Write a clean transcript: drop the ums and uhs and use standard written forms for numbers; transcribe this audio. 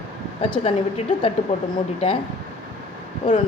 பச்சை தண்ணி விட்டுட்டு தட்டு போட்டு மூடிட்டேன். ஒரு